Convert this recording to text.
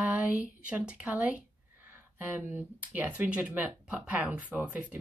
Chantecaille. Yeah, £300 for 50